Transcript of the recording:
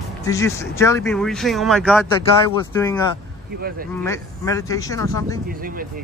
Did you, Jellybean, were you saying, oh my God, that guy was doing a meditation or something? He's doing meditation.